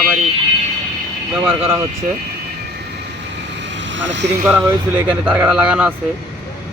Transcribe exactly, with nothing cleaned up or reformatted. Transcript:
বাড়ি ব্যবহার করা হচ্ছে, মানে ফিটিং করা হয়েছিল, এখানে তারকাটা লাগানো আছে।